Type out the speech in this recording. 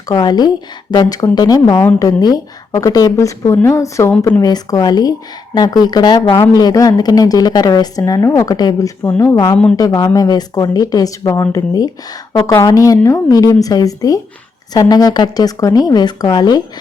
దంచుకుంటేనే బాగుంటుంది. 1 table spoon సోంపును వేసుకోవాలి. నాకు ఇక్కడ వామ్ లేదు, అందుకనే జీలకర్ర వేస్తున్నాను. 1 టేబుల్ స్పూను వామ్ ఉంటే వామే వేసుకోండి, టేస్ట్ బాగుంటుంది. ఒక ఆనియన్ మీడియం సైజ్ది సన్నగా కట్ చేసుకొని వేసుకోవాలి.